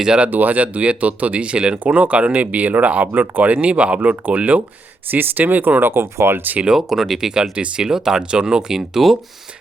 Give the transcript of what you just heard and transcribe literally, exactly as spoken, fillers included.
যারা দু হাজার দুইয়ের তথ্য দিয়েছিলেন, কোনো কারণে বিএলওরা আপলোড করেননি বা আপলোড করলেও সিস্টেমে কোনো রকম ফল্ট ছিল, কোনো ডিফিকাল্টিস ছিল, তার জন্য কিন্তু।